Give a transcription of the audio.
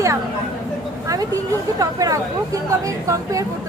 আমি তিনজনকে টপে রাখবো, কিন্তু আমি কম্পেয়ার করতে